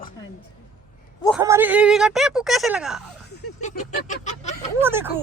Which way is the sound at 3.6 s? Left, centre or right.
Left.